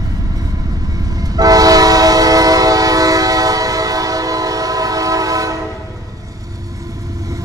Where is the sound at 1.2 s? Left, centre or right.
Right.